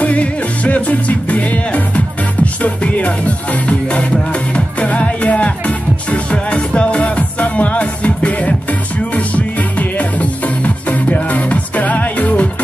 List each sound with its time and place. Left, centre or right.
0.0 s music: left